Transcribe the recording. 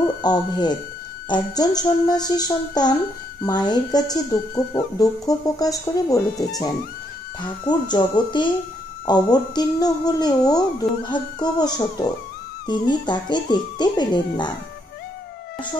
অভেদ। একজন সন্ন্যাসী সন্তান মায়ের কাছে দুঃখ প্রকাশ করে বলিতেছেন, ঠাকুর জগতে অবতীর্ণ হলেও দুর্ভাগ্যবশত তিনি তাকে দেখতে পেলেন না।